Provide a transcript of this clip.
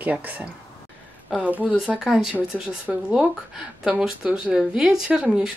Кексы. Буду заканчивать уже свой влог, потому что уже вечер, мне еще